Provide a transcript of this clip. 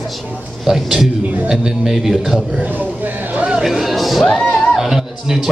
Like two, and then maybe a cover. I know that's new.